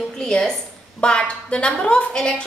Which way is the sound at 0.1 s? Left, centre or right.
Centre.